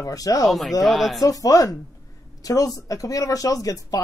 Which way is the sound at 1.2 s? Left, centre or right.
Left.